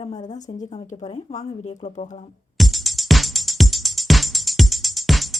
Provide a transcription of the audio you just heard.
மாதிரி தான் செஞ்சு காமிக்க போகிறேன். வாங்க வீடியோக்குள்ளே போகலாம்.